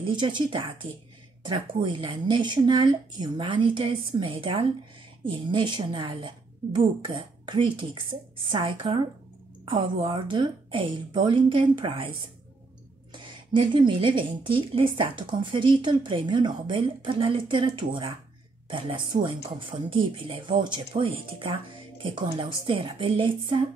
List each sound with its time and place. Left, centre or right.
0.0 s speech: centre